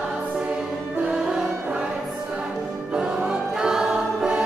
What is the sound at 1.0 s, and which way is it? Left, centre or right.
Music, centre.